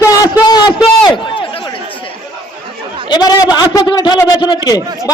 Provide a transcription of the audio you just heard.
আস্তে আস্তে, এবারে আস্তে আস্তে করে ঠেলো পেছনের দিকে।